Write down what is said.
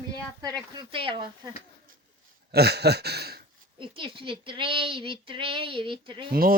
Я перекрутилася. Якісь вітри, вітри, вітри. Ну.